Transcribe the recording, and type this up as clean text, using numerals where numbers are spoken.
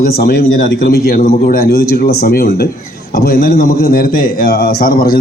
സമയം ഞാൻ അതിക്രമിക്കുകയാണ്. നമുക്കിവിടെ അനുവദിച്ചിട്ടുള്ള സമയമുണ്ട്. അപ്പോൾ എന്നാലും നമുക്ക് നേരത്തെ സാർ പറഞ്ഞത്.